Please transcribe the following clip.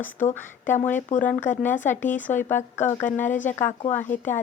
असतो. त्यामुळे पुरण करण्यासाठी स्वयंपाक करणाऱ्या ज्या काकू आहेत त्या.